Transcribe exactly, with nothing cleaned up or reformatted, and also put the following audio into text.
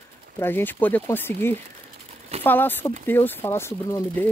Pra gente poder conseguir falar sobre Deus, falar sobre o nome dele.